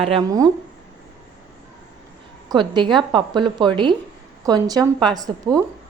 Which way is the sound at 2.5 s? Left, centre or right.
Centre.